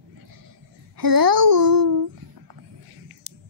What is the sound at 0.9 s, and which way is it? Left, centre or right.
A woman's voice, right.